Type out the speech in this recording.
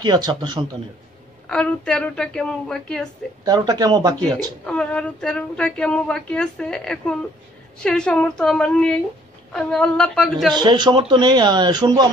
কি আছে আপনার সন্তানের? আরো 13টা কেমো বাকি আছে। 13টা কেমো বাকি আছে। আমার আরো 13টা কেমো বাকি আছে। এখন সেই সমর্থ আমার নেই, আমি আল্লাহ পাক জানে। সেই সমর্থ নেই। শুনবো।